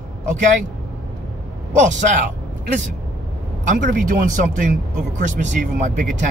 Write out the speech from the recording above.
Okay? Well, Sal, listen, I'm going to be doing something over Christmas Eve with my big Italian.